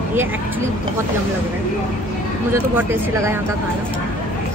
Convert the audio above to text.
ये एक्चुअली बहुत यम लग रहा है, मुझे तो बहुत टेस्टी लगा यहाँ का खाना।